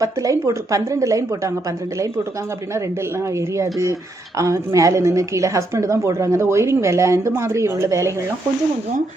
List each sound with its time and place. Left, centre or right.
0.0 s a woman's voice: right